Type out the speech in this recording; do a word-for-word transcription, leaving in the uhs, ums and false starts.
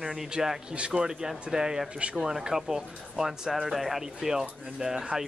Ernie Jack, you scored again today after scoring a couple on Saturday. How do you feel, and uh, how do you